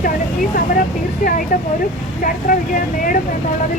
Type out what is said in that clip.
ഈ സമരം തീർച്ചയായിട്ടും ഒരു ചരിത്ര വിജയം നേടും എന്നുള്ളതിൽ.